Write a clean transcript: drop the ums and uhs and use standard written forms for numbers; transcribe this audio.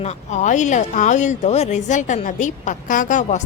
ఆయిల్తో రిజల్ట్ అన్నది పక్కాగా వస్తుంది.